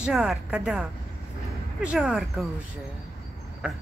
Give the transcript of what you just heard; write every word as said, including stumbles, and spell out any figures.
Жарко, да. Жарко уже.